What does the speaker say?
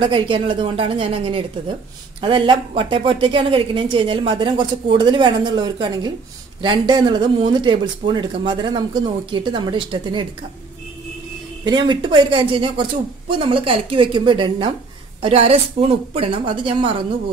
കഴിക്കാനുള്ളത് കൊണ്ടാണ് ഞാൻ അങ്ങനെ എടുത്തത്. അതെല്ലാം വട്ടയപ്പം ഒറ്റയ്ക്കാണ് കഴിക്കണമെന്ന് വെച്ച് കഴിഞ്ഞാൽ മധുരം കുറച്ച് കൂടുതൽ വേണമെന്നുള്ളവർക്കാണെങ്കിൽ 2 എന്നുള്ളത് 3 ടേബിൾ സ്പൂൺ എടുക്കാം. മധുരം നമുക്ക് നോക്കിയിട്ട് നമ്മുടെ ഇഷ്ടത്തിന് എടുക്കാം. പിന്നെ ഞാൻ വിട്ടുപോയൊരു കാര്യം വെച്ച് കഴിഞ്ഞാൽ കുറച്ച് ഉപ്പ് നമ്മൾ കലക്കി വെക്കുമ്പോൾ ഇടണം. ഒരു അര സ്പൂൺ ഉപ്പിടണം. അത് ഞാൻ മറന്നുപോയി.